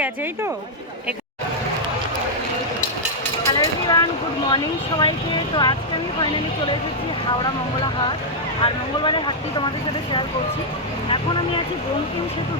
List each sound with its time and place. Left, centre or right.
3.6 s a sound: centre
4.5 s speech: centre
8.6 s speech: centre